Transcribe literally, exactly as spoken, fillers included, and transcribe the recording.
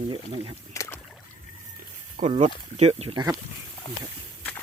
เยอะไหมครับ ก็รถเยอะอยู่นะครับนี่ครับ